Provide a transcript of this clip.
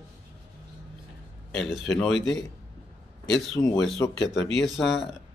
El esfenoide es un hueso que atraviesa